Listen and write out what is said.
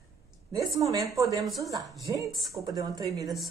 Nesse momento podemos usar. Gente, desculpa, deu uma tremida.